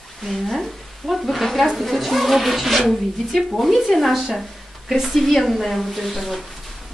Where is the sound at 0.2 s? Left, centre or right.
Centre.